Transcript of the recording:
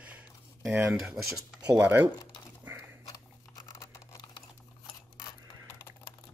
And let's just pull that out.